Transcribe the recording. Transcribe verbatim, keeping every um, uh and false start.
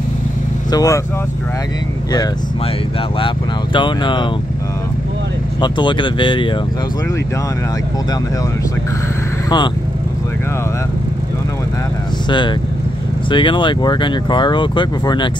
So what? Exhaust dragging? Yes. Like my that lap when I was. Don't know. Uh, I'll have to look at the video. I was literally done and I like pulled down the hill and it was just like. Huh. I was like, oh, that. Don't know when that happened. Sick. So you're gonna like work on your car real quick before next